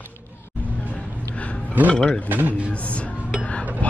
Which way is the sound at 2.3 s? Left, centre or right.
Right.